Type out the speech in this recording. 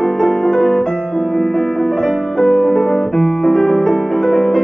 (no speech)